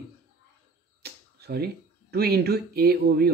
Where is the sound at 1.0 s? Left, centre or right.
Right.